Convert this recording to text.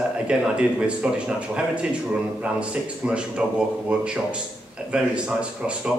Again, I did with Scottish Natural Heritage. We ran 6 commercial dogwalker workshops at various sites across Scotland.